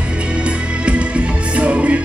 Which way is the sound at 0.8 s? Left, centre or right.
Right.